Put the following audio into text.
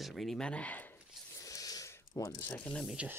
Doesn't really matter. 1 second, let me just.